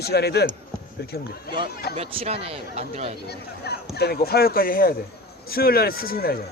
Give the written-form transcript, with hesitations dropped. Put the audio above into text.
시간이든 그렇게 하면 돼. 며칠 안에 만들어야 돼요? 일단 이거 화요일까지 해야 돼. 수요일 날이 스승의 날이잖아.